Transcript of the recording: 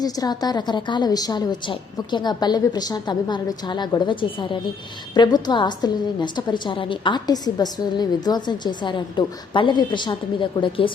తర్వాత రకరకాల విషయాలు వచ్చాయి. ముఖ్యంగా పల్లవి ప్రశాంత్ అభిమానులు చాలా గొడవ చేశారని, ప్రభుత్వ ఆస్తులని నష్టపరిచారని, ఆర్టీసీ బస్సుల్ని విధ్వంసం చేశారంటూ పల్లవి ప్రశాంత్ మీద కూడా కేసు.